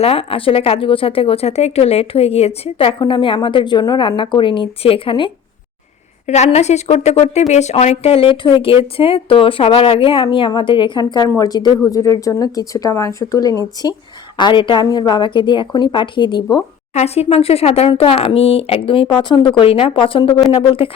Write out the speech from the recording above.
আসলে কাজ গোছাতে গোছাতে একটু লেট হয়ে গিয়েছে, তো এখন আমি আমাদের জন্য রান্না করে নিচ্ছি। এখানে রান্না শেষ করতে করতে বেশ অনেকটাই লেট হয়ে গিয়েছে। তো সবার আগে আমি আমাদের এখানকার মসজিদের হুজুরের জন্য কিছুটা মাংস তুলে নিচ্ছি, আর এটা আমি ওর বাবাকে দিয়ে এখনই পাঠিয়ে দিব। খাসির মাংস সাধারণত আমি একদমই পছন্দ করি না, পছন্দ করি না বলতে।